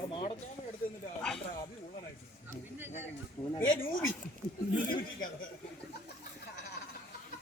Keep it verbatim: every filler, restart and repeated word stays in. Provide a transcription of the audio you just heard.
നാടൻ എടുത്ത്.